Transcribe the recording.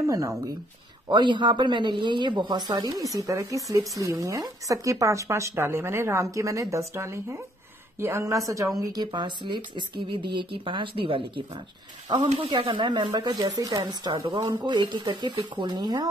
बनाऊंगी। और यहाँ पर मैंने लिए ये बहुत सारी इसी तरह की स्लिप्स ली हुई हैं, सबकी 5-5 डाले मैंने, राम की मैंने 10 डाले हैं, ये अंगना सजाऊंगी की 5 स्लिप्स, इसकी भी दिए की 5, दिवाली की 5। अब हमको क्या करना है, मेंबर का जैसे ही टाइम स्टार्ट होगा उनको एक एक करके पिक खोलनी है।